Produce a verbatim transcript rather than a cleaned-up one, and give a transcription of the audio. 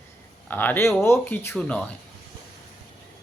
আরে ও কিছু নয়।